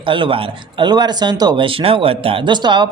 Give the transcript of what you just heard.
અલવાર. અલવાર સંતો વૈષ્ણવ હતા. દોસ્તો, આવા.